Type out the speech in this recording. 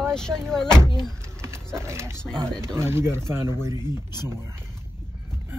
I show you I love you. Sorry, I slammed the door. Now we gotta find a way to eat somewhere.